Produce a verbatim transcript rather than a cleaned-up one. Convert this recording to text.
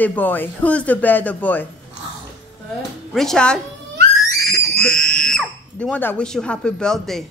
Boy? Who's the better boy? Richard? The, the one that wish you happy birthday.